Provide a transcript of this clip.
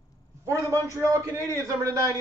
For the Montreal Canadiens, number to 99.